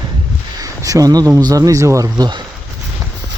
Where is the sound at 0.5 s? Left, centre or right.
Right.